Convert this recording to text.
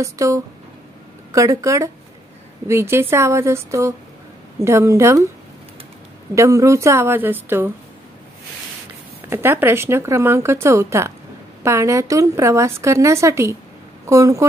असतो. कडकड विजेचा आवाज असतो. ढमढम डमरूचा आवाज असतो. आता प्रश्न क्रमांक चौथा, पाण्यातून प्रवास करण्यासाठी कोणकोणते